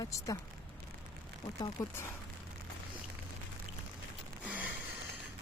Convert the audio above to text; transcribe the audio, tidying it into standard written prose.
Бачите, отак от.